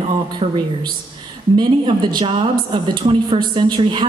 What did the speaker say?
All careers. Many of the jobs of the 21st century have